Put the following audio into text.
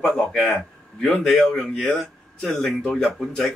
不落嘅。如果你有樣嘢咧，即係令到日本仔。